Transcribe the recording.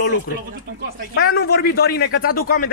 Lucru. Păi nu vorbi, Dorine, că ți-aduc oameni.